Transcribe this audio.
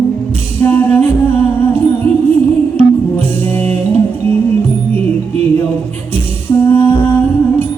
ดารา ควรแล้วที่เกี่ยวกิ่งฟ้า